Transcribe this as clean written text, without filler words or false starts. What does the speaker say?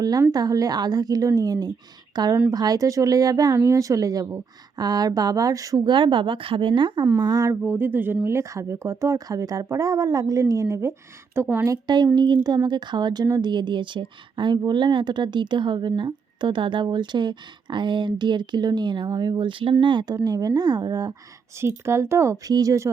বললাম তাহলে আধা কিলো নিয়ে নে, কারণ ভাই তো চলে যাবে, আমিও চলে যাব। আর বাবার সুগার, বাবা খাবে না, মা আর বৌদি দুজন মিলে খাবে, কত আর খাবে, তারপরে আবার লাগলে নিয়ে নেবে। তো অনেকটাই উনি কিন্তু আমাকে খাওয়ার জন্য দিয়ে দিয়েছে। আমি বললাম এতটা দিতে হবে না, তো দাদা বলছে 1.5 কিলো নিয়ে নাও। আমি বলছিলাম না এত নেবে না ওরা, শীতকাল তো ফ্রিজও।